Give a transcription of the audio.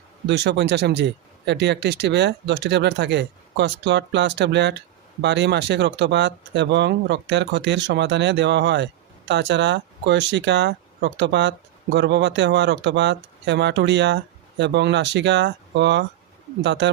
250 mg। এটি একটি স্ট্রিপে 10টি ট্যাবলেট থাকে। কসক্লট প্লাস ট্যাবলেট ভারী মাসিক রক্তপাত এবং রক্তের ক্ষতির সমাধানে দেওয়া হয়। তাছাড়া কৈশিকা রক্তপাত, গর্ভপাতে হওয়া রক্তপাত, হেমাটুরিয়া এবং নাসিকা ও দাঁতের।